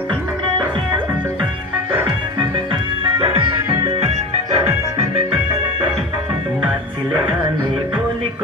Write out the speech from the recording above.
माछीले खाने गोलीको।